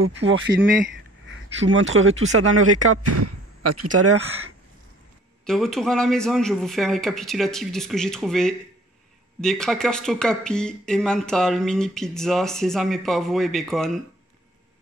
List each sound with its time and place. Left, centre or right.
0.0 s speech: right
5.5 s speech: centre